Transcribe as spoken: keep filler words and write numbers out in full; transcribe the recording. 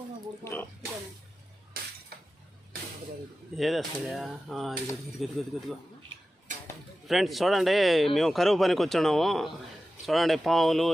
ఏది వస్తుందా? ఇదిగో ఇదిగో ఇదిగో ఇదిగో ఇదిగో. ఫ్రెండ్స్ చూడండి, మేము కరువు పనికి వచ్చున్నాము. చూడండి పాములు.